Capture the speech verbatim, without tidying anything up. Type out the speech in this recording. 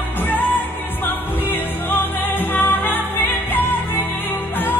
Embrace my fears, all that I have been carrying.